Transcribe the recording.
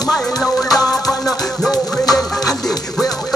Smile, no laugh and no grinning. And they will.